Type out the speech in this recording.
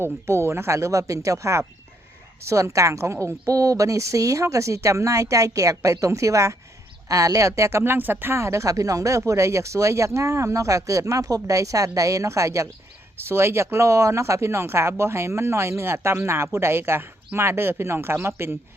องค์ปู่นะคะ หรือว่าเป็นเจ้าภาพ ส่วนกลางขององค์ปู่บัดนี้สีเฮาก็สิจำหน่ายจ่ายแจกไปตรงที่ว่า แล้วแต่กำลังศรัทธาเด้อค่ะพี่น้องเด้อผู้ใดอยากสวยอยากงามเนาะค่ะเกิดมาภพใดชาติใดเนาะค่ะอยากสวยอยากหล่อเนาะค่ะพี่น้องค่ะบ่ให้มันน้อยเนื้อต่ำหน้าผู้ใดก็มาเด้อพี่น้องค่ะมาเป็น